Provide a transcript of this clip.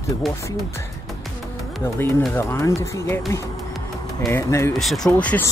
The Warfield, the lane of the land, if you get me. Now it's atrocious.